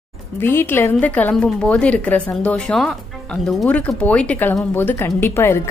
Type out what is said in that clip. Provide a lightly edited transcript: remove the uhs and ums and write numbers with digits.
வீட்டிலேருந்து கிளம்பும்போது இருக்கிற சந்தோஷம் அந்த ஊருக்கு போயிட்டு கிளம்பும்போது கண்டிப்பாக.